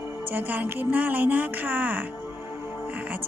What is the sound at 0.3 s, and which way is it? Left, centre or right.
A woman's voice, right.